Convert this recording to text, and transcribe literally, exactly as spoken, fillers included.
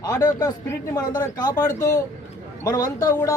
ఆట యొక్క స్పిరిట్ని మనందరం కాపాడుతూ మనమంతా కూడా.